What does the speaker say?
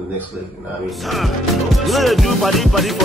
The next clip. You know what I mean? You know they do party party for.